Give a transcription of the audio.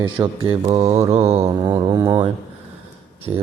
সবচেয়ে বড় নূরময়।